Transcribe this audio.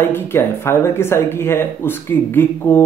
Psyche क्या है, fibre की साइकी है, उसकी गिग को।